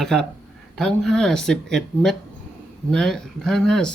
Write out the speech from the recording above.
นะครับทั้ง 51 เม็ด นะทั้ง